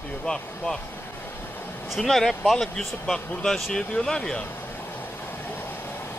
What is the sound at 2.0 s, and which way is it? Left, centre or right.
Speech, centre.